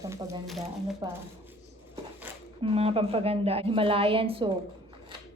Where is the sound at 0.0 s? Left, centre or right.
Centre.